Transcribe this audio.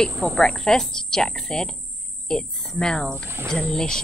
For breakfast, Jack said. It smelled delicious.